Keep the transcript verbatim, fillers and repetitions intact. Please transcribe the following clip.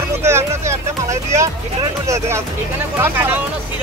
মধ্যে।